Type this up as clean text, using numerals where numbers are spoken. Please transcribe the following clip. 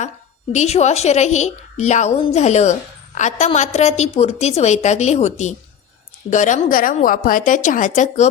डिशवॉशरही लावून झालं. आता मात्र ती पुरतीच वैतागली होती. गरम गरम वाफाळत्या चहाचा कप.